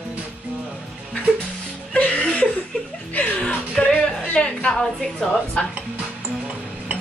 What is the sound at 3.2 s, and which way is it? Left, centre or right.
Music, left.